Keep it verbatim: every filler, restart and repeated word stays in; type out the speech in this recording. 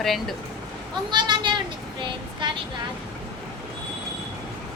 Friend. ఒంగోలులోనే ఉండింది friends, కానీ రాదు.